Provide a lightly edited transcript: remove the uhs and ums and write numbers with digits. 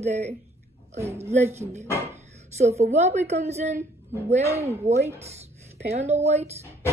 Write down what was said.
They are legendary. So if a robber comes in wearing white, panda white,